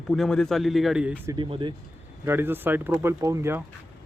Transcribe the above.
पुण्यामध्ये चाललेली गाडी आहे, सिटीमध्ये. गाडीचं साईड प्रोफाईल पाहून घ्या.